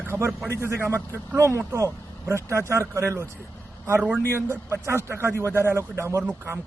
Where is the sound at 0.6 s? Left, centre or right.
Right.